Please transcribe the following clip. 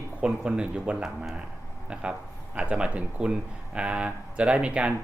คนคนหนึ่งอยู่บนหลังม้านะครับ อาจจะหมายถึงคุณ จะได้มีการ